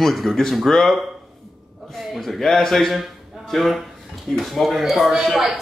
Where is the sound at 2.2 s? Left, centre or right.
Centre.